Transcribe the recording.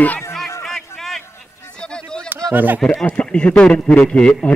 और वहां पर आसानी से 2 रन पूरे किए। और।